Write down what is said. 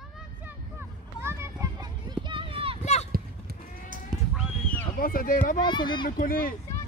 Avance Adèle, avance au lieu de le coller.